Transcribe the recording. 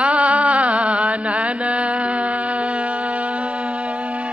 ना।